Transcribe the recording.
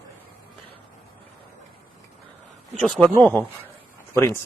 Нічого складного, в принципі.